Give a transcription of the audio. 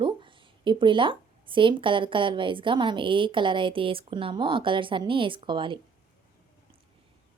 ఇప్పుడు ఇలా same colour colour వైజ్గా మనం ఏ కలర్ అయితే వేసుకున్నామో ఆ కలర్స్ అన్నీ వేసుకోవాలి.